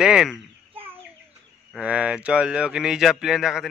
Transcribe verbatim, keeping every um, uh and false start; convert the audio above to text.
Plane, হ্যাঁ চল ওকে নিয়ে যা প্লেন দেখাতে।